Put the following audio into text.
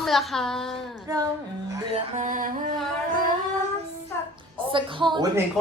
เรือค่ะ ร่องเรือมา สักคน โอ้ยเพลงโค